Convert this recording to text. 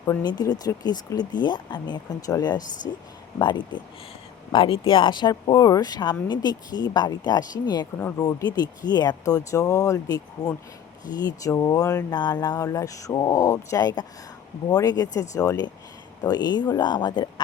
নিধিরুদ্রকে স্কুলে দিয়ে আমি এখন চলে আসছি বাড়িতে। বাড়িতে আসার পর সামনে দেখি, বাড়িতে আসিনি এখনও, রোডে দেখি এত জল, দেখুন কি জল, নালা ওলা সব জায়গা ভরে গেছে জলে। তো এই হলো আমাদের।